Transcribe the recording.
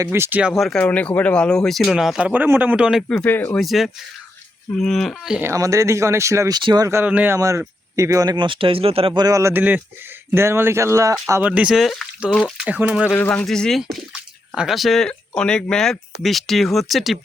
বৃষ্টি আবহাওয়ার কারণে খুব একটা ভালো হয়েছিল না, তারপরে মোটামুটি অনেক পেঁপে হয়েছে। আমাদের এদিকে অনেক শিলাবৃষ্টি হওয়ার কারণে আমার পেঁপে অনেক নষ্ট হয়েছিল। তারপরে আল্লাহ দিলে দেয়ার মালিক আল্লাহ আবার দিছে। তো এখন আমরা পেঁপে ভাঙতেছি। আকাশে অনেক মেঘ, বৃষ্টি হচ্ছে টিপ।